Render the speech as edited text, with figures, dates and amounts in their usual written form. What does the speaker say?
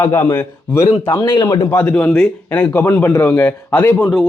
பார்க்காம வெறும் தம்ப்நெயில மட்டும் பார்த்துட்டு வந்து எனக்கு கமெண்ட் பண்றவங்க, அதே போன்று.